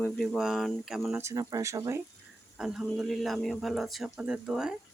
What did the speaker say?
Everyone, কেমন আছেন আপনারা সবাই? আলহামদুলিল্লাহ, আমিও ভালো আছি আপনাদের দোয়ায়।